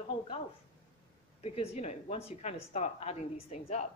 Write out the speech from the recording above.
Whole Gulf. Because, you know, once you kind of start adding these things up,